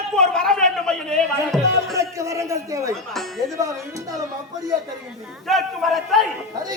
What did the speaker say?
ஒரு வர வேண்டும் ஐயனே, வர வேண்டும். உனக்கு வரங்கள் தேவை. எதுவாக இருந்தாலும் அப்படியே தருகின்றேன். கேட்கும் வரத்தை.